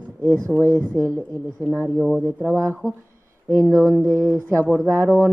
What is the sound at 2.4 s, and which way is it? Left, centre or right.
A woman's voice, right.